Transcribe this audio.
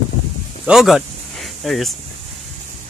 Oh god. There he is.